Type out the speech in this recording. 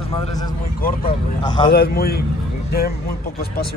Madres es muy corta, güey. Ajá. O sea, tiene muy poco espacio.